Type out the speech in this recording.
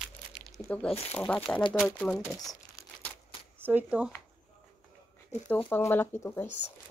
Ito guys, pang bata na Dortmund guys. So ito pang malaki to guys.